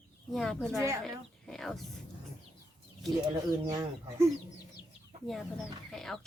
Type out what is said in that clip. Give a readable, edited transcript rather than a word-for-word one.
ย่าเพิ่นว่าให้เอา กิเลสละอื่นยังเขาว่า ย่าเพิ่นว่าให้เอา